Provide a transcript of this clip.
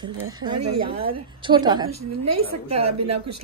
अरे यार, छोटा है। नहीं सकता बिना कुछ।